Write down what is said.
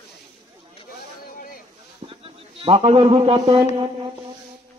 Bakajorbi captain.